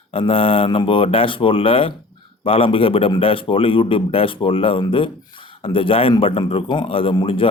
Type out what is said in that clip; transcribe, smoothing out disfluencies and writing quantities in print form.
அந்த நம்ம டேஷ்போர்டில், பாலாம்பிகா பீடம் டேஷ்போர்டில், யூடியூப் டேஷ்போர்டில் வந்து அந்த ஜாயின் பட்டன் இருக்கும். அதை முடிஞ்சால்.